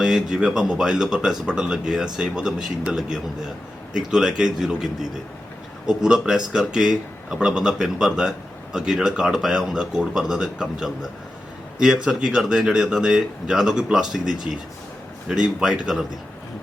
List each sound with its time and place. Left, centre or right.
0.0 s speech: centre